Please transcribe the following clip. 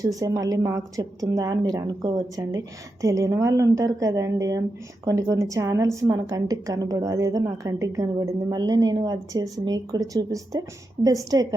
చూసే మళ్ళీ మాకు చెప్తుందా అని మీరు అనుకోవచ్చండి. తెలియని వాళ్ళు ఉంటారు కదండి. కొన్ని కొన్ని ఛానల్స్ మన కంటికి కనబడవు. అదేదో నా కంటికి కనబడింది. మళ్ళీ నేను అది చేసి మీకు కూడా చూపిస్తే బెస్టే.